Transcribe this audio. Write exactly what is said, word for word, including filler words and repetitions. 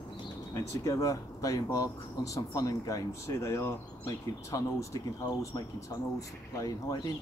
And together they embark on some fun and games. Here they are making tunnels, digging holes, making tunnels, playing hiding.